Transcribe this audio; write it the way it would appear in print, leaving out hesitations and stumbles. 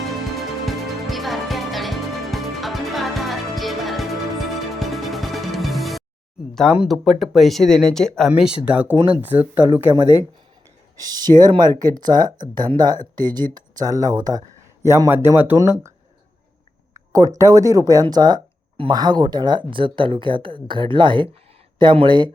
मी भारती हाताळे, आपण पाहत आहात जय भारत न्यूज. दामदुप्पट पैसे देण्याचे आमिष दाखवून जत तालुक्यामध्ये शेअर मार्केटचा धंदा तेजीत चालला होता. या माध्यमातून कोट्यावधी रुपयांचा महाघोटाळा जत तालुक्यात घडला आहे. त्यामुळे.